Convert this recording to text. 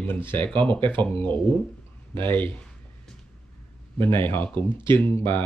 Mình sẽ có một cái phòng ngủ đây. Bên này họ cũng trưng bày.